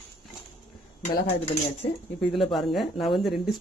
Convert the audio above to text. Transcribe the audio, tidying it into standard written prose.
மிளகாய் இது பண்ணியாச்சு. இப்போ இதில் பாருங்க, நான் வந்து 2